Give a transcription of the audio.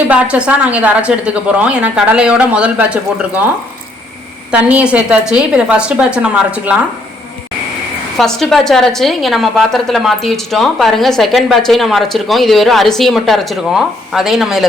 பேட்சஸாக நாங்கள் இதை அரைச்சி எடுத்துக்க போகிறோம். ஏன்னா கடலையோட முதல் பேட்சை போட்டிருக்கோம். தண்ணியை சேர்த்தாச்சு. இப்போ இதை ஃபஸ்ட்டு பேட்சை நம்ம அரைச்சிக்கலாம். ஃபஸ்ட்டு பேட்ச் அரைச்சி இங்கே நம்ம பாத்திரத்தில் மாற்றி வச்சுட்டோம். பாருங்கள், செகண்ட் பேட்சையும் நம்ம அரைச்சிருக்கோம். இது வெறும் அரிசியை மட்டும் அரைச்சிருக்கோம். அதையும் நம்ம இதில்